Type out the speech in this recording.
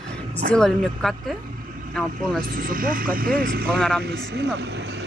Сделали мне КТ, полностью зубов, КТ, панорамный снимок.